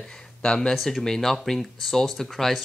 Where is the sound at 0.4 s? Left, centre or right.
Centre.